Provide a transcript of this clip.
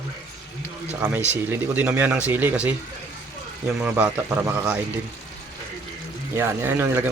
Tsaka may sili. Hindi ko dinamihan ng sili kasi yung mga bata para makakain din. Yan ang nilagay.